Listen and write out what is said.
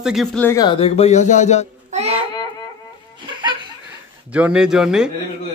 Gift लेके आया, देख भाई, आजा आजा। Johnny Johnny.